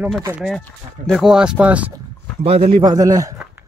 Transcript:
में चल रहे हैं, देखो आसपास बादल ही बादल है।